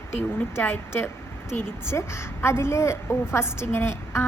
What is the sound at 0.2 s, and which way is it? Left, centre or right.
A woman's voice, left.